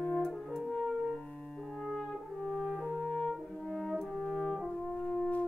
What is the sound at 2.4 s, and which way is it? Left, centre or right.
French horn, centre.